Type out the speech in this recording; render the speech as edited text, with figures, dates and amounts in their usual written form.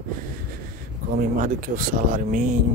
Come mais do que o salário mínimo.